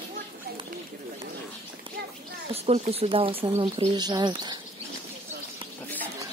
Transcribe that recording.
Поскольку сюда в основном приезжают.